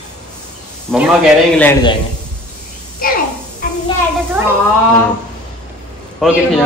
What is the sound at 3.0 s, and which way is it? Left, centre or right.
Speech, left.